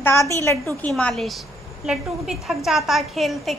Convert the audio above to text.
दादी लड्डू की मालिश। लड्डू भी थक जाता है खेलते।